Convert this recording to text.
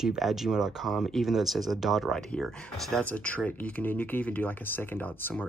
@gmail.com, even though it says a dot right here. So that's a trick you can do. And you can even do like a second dot somewhere